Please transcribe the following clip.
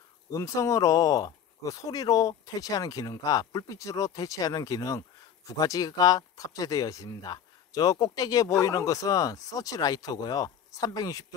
음성으로 그 소리로 퇴치하는 기능과 불빛으로 퇴치하는 기능 두 가지가 탑재되어 있습니다. 저 꼭대기에 보이는 것은 서치라이트고요. 360도.